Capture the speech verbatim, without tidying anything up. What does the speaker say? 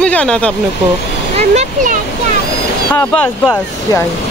में जाना था अपने को। हाँ बस बस यार।